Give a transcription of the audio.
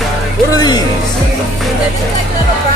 What are these?